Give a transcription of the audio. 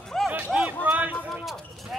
Good deep, Bryce.